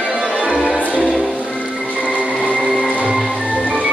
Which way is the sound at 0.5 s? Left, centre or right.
Left.